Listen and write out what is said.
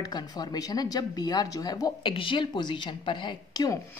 Conformation है जब Br जो है वो एक्सियल पोजीशन पर है। क्यों?